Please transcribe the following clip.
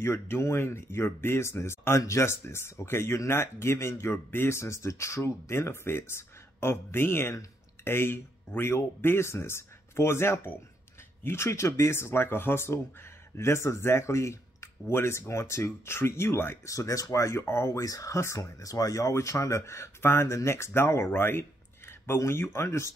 You're doing your business injustice, okay? You're not giving your business the true benefits of being a real business. For example, you treat your business like a hustle, that's exactly what it's going to treat you like. So that's why you're always hustling. That's why you're always trying to find the next dollar, right? But when you understand